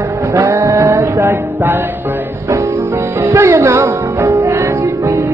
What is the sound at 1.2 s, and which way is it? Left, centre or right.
Music, right.